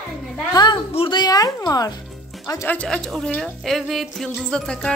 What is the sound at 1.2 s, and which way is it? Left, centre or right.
Speech, left.